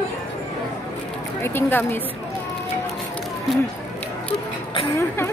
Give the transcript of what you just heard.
Eating gummies.